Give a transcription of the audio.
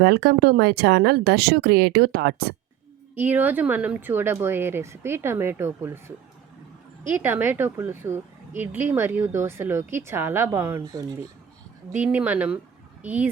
Welcome to my channel Darshu creative thoughts. ఈరోజు మనం చూడబోయే రెసిపీ టమాటో పులుసు. ఈ టమాటో పులుసు ఇడ్లీ మరియు దోశలోకి చాలా బాగుంటుంది. దీన్ని మనం